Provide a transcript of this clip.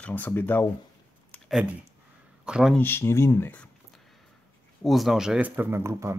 Którą sobie dał Eddie. Chronić niewinnych. Uznał, że jest pewna grupa.